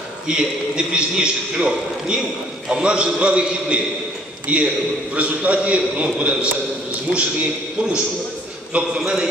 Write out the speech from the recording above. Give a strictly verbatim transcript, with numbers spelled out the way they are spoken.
І не пізніше трьох днів, а в нас вже два вихідних. І в результаті, ну, будемо змушені порушувати. Тобто в мене